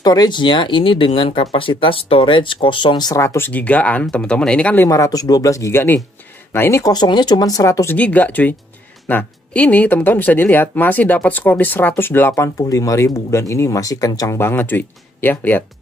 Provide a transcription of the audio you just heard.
Storage-nya ini dengan kapasitas storage kosong 100 gigaan, teman-teman. Nah, ini kan 512 giga nih. Nah, ini kosongnya cuma 100 giga, cuy. Nah, ini teman-teman bisa dilihat masih dapat skor di 185.000 dan ini masih kencang banget, cuy. Ya, lihat.